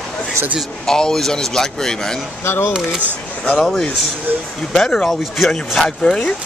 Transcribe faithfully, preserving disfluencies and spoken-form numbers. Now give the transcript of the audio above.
Santi's always on his BlackBerry, man. Not always. Not always. You better always be on your BlackBerry.